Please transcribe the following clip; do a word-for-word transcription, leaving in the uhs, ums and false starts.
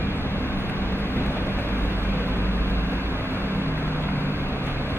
(no speech)